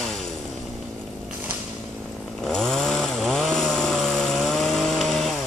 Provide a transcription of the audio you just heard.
(no speech)